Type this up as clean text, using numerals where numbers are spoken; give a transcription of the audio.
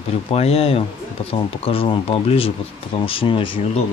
Припаяю, потом покажу вам поближе, потому что не очень удобно.